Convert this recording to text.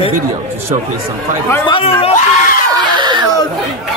Video to showcase some fighters.